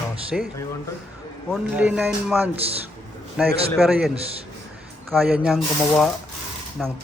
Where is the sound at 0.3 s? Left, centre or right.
Centre.